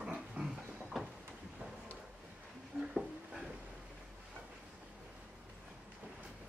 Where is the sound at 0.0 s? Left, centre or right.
Centre.